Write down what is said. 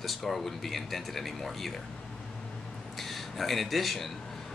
The scar wouldn't be indented anymore either. Now, in addition,